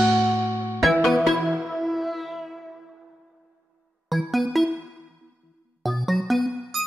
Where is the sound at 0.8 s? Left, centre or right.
Centre.